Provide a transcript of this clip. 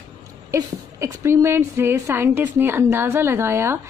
इस एक्सपेरिमेंट से साइंटिस्ट ने अंदाज़ा लगाया।